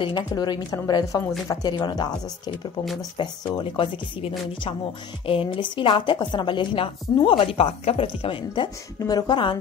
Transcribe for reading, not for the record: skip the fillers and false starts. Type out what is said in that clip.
Anche loro imitano un brand famoso, infatti arrivano da ASOS, che ripropongono spesso le cose che si vedono, diciamo, nelle sfilate. Questa è una ballerina nuova di pacca praticamente, numero 40.